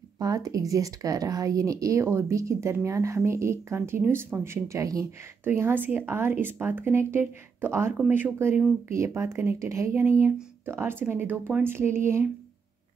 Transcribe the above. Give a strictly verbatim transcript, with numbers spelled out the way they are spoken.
Path exist कर रहा है, यानी ए और बी के दरमियान हमें एक कंटिन्यूस फंक्शन चाहिए। तो यहाँ से are is path connected, तो आर को मैं शो कर रही हूँ कि ये पाथ कनेक्टेड है या नहीं है। तो आर से मैंने दो पॉइंट्स ले लिए हैं।